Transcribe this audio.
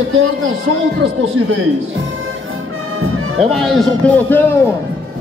Torna as outras possíveis. É mais um pelotão.